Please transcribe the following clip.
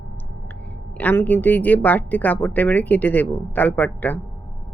আমি কিন্তু এই যে বাড়তি কাপড়টা এবারে কেটে দেবো তালপাটটা।